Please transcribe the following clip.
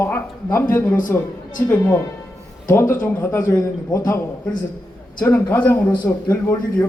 남편으로서 집에 뭐 돈도 좀 갖다 줘야 되는데 못하고, 그래서 저는 가장으로서 별 볼 일이.